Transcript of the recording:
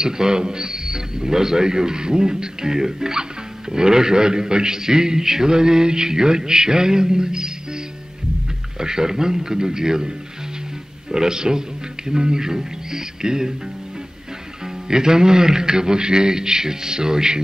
Просыпалась, глаза ее жуткие выражали почти человечью отчаянность, а шарманка дудела, просопки маньчжурские. И Тамарка, буфетчица, очень.